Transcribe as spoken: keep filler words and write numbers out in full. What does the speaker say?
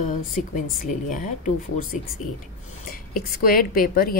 Sequence ले लिया है two four six eight. एक स्क्वायर्ड पेपर।